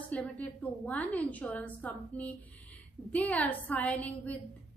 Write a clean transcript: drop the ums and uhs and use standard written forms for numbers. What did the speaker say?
Limited to one insurance company. They are signing with.